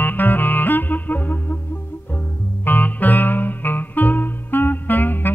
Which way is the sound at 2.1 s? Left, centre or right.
Left.